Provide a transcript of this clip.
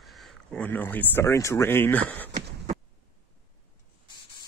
Oh no, it's starting to rain.